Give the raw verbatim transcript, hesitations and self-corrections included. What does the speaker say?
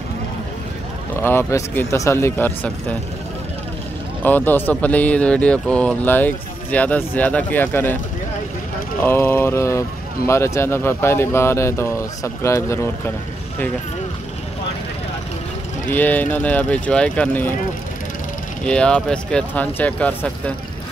तो आप इसकी तसल्ली कर सकते हैं। और दोस्तों, प्लीज़ वीडियो को लाइक ज़्यादा से ज़्यादा किया करें और हमारे चैनल पर पहली बार है तो सब्सक्राइब ज़रूर करें, ठीक है। ये इन्होंने अभी चुआई करनी है। ये आप इसके थन चेक कर सकते हैं।